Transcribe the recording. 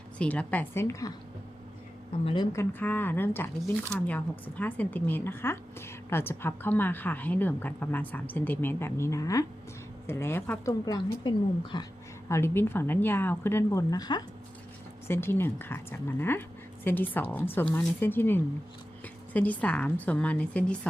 สีละ 8 เส้นค่ะ เรามาเริ่มกันค่ะ เริ่มจากริบบิ้นความยาว 65 เซนติเมตรนะคะ เราจะพับเข้ามาค่ะ ให้เหลื่อมกันประมาณ 3 เซนติเมตรแบบนี้นะ เสร็จแล้วพับตรงกลางให้เป็นมุมค่ะ เอาริบบิ้นฝั่งด้านยาวขึ้นด้านบนนะคะ เส้นที่ 1 ค่ะ จับมานะ เส้นที่ 2สวมมาในเส้นที่ 1 เส้นที่ 3สวมมาในเส้นที่